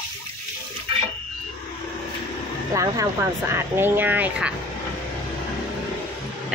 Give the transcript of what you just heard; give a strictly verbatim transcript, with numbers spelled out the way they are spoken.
ล้างทำความสะอาดง่ายๆค่ะ